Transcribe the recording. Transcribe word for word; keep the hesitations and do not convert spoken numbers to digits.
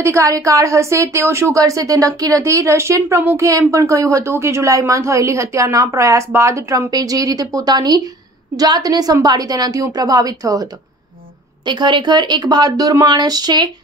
કાર્યકાળ હશે, તેઓ શું કરશે તે નક્કી નથી. રશિયન પ્રમુખે એમ પણ કહ્યું હતું કે જુલાઈમાં થયેલી હત્યાના પ્રયાસ બાદ ટ્રમ્પે જે રીતે પોતાની જાતને સંભાળી તેનાથી હું પ્રભાવિત થયો હતો. તે ખરેખર એક બહાદુર માણસ છે.